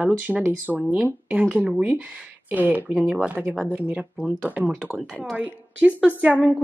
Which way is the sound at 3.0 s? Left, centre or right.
Centre.